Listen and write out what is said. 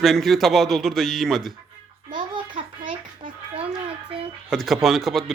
Benimkini tabağa doldur da yiyeyim hadi. Baba, kapıyı kapatamadım. Hadi kapağını kapat.